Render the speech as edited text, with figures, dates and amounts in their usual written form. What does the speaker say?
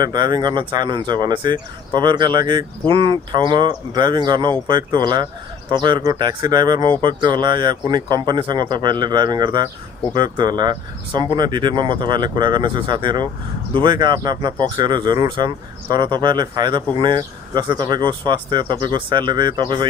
Driving गर्न चाहनुहुन्छ भनेपछि तपाईहरुका लागि कुन ठाउँमा ड्राइभिङ गर्न उपयुक्त होला, तपाईहरुको ट्याक्सी ड्राइभरमा उपयुक्त होला या कुनै कम्पनीसँग तपाईहरुले ड्राइभिङ गर्दा उपयुक्त होला, सम्पूर्ण डिटेलमा म तपाईहरुलाई कुरा गर्नेछु। साथीहरु, दुवैका आफ्ना आफ्ना पक्षहरू जरुर छन्, तर तपाईहरुले फाइदा पुग्ने जस्तै तपाईको स्वास्थ्य, तपाईको स्यालेरी, तपाईको।